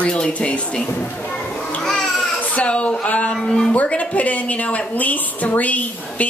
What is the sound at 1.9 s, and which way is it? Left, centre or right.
Baby cry, centre.